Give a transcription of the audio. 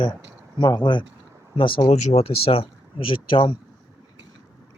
Могли насолоджуватися життям.